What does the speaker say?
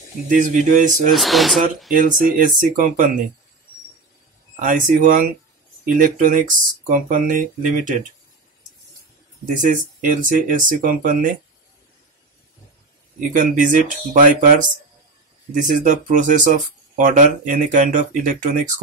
This video is sponsor LCSC Company, IC Huang Electronics Company Limited. This is LCSC Company. You can visit, buy parts. This is the process of order any kind of electronics.